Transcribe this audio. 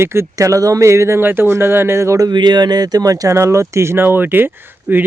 మీకు తెల్లదోమ ఏ విధంగా అయితే ఉండదు అనేది కూడా వీడియో అనేది అయితే మన ఛానల్లో తీసిన ఒకటి వీడియో.